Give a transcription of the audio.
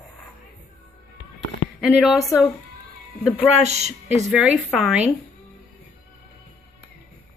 And it also, the brush is very fine.